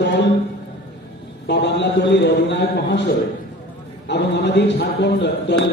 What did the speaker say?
দল বা বাংলা দলের অধিনায়ক মহাশয় এবং আমাদের ঝাড়খণ্ড দলের।